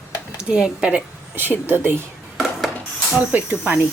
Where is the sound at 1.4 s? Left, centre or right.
Right.